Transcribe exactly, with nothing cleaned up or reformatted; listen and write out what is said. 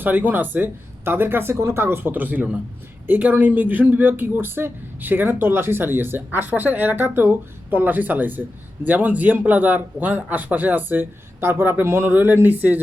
কর্মচারীগণ আছে, তাদের কাছে কোনো কাগজপত্র ছিল না। এই কারণে ইমিগ্রেশন বিভাগ কী করছে, সেখানে তল্লাশি চালিয়েছে। আশপাশের এলাকাতেও তল্লাশি চালাইছে, যেমন জিএম প্লাজার ওখানে আশপাশে আছে, তারপর আপনি মনোরেলের নিচে।